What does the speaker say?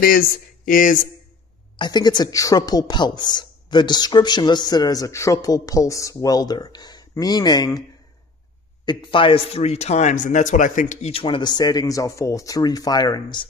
It is I think it's a triple pulse. The description lists it as a triple pulse welder, meaning it fires 3 times, and that's what I think each one of the settings are for, 3 firings.